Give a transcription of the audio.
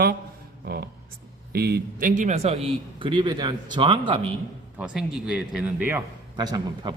이 당기면서 이 그립에 대한 저항감이 더 생기게 되는데요. 다시 한번 펴.